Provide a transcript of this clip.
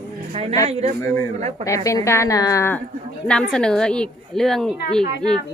ขายหน้าอยู่เด้อปู แต่เป็นการนำเสนออีกเรื่องอีก